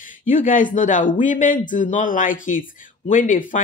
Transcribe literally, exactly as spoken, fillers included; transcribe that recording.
You guys know that women do not like it when they find